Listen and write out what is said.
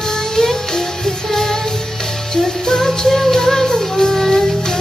I can't pretend. Just thought you were the one.